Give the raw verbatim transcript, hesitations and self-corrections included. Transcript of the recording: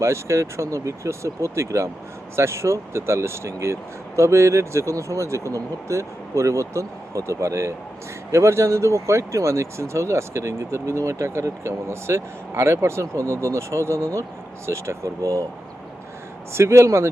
বাইশ ক্যারেট স্বর্ণ বিক্রি হচ্ছে প্রতি গ্রাম চারশো তেতাল্লিশ রিঙ্গিত। তবে এই রেট যে কোনো সময় যে কোনো মুহূর্তে পরিবর্তন হতে পারে। এবার জানিয়ে দেবো কয়েকটি মানি এক্সচেঞ্জ হাউসে আজকের রিঙ্গিতের বিনিময়ে টাকা রেট কেমন আছে, আড়াই পার্সেন্ট প্রণোদনা সহ জানানোর চেষ্টা করব। সিবিএল মানি।